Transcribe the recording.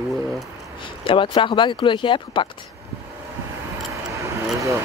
Ja, maar ik vraag welke kleur jij hebt gepakt. Zo.